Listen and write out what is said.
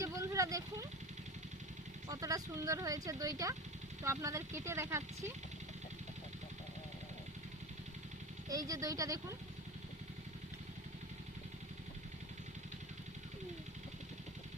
বন্ধুরা দেখুন কতটা সুন্দর হয়েছে দইটা। তো আপনাদের কেটে দেখাচ্ছি। এই যে দইটা দেখুন।